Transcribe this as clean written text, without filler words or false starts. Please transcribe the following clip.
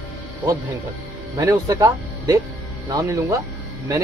बहुत भयंकर। मैंने उससे कहा देख, नाम नहीं लूंगा, मैंने।